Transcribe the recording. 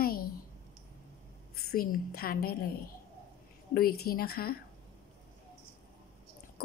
ฟินทานได้เลย ดูอีกทีนะคะ